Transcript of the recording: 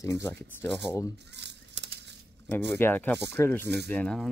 Seems like it's still holding. Maybe we got a couple critters moved in, I don't